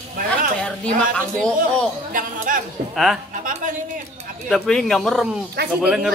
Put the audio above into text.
Ferdi mah kang bohong. Jangan makan. Hah? Nggak apa-apa sini. Tapi nggak merem, nggak boleh.